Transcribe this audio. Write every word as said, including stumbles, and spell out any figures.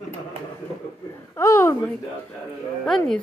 Oh my goodness.